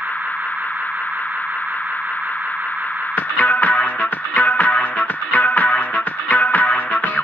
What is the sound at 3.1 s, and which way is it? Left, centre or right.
Music, left.